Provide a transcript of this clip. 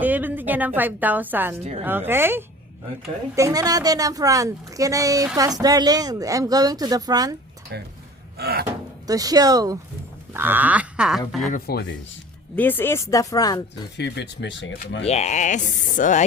Binibenta niya ng 5,000. Steering wheel. Okay? Okay. Tingnan natin ang front. Can I pass, darling? I'm going to the front to show. Ah, How beautiful it is. This is the front. There's a few bits missing at the moment. Yes. So,